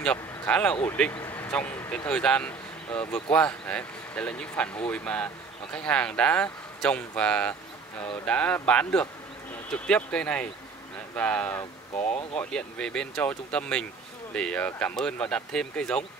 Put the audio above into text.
Nhập khá là ổn định trong cái thời gian vừa qua. Đấy, đây là những phản hồi mà khách hàng đã trồng và đã bán được trực tiếp cây này. Đấy, và có gọi điện về bên cho trung tâm mình để cảm ơn và đặt thêm cây giống.